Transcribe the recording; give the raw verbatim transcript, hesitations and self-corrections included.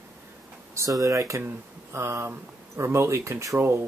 so that I can um, remotely control.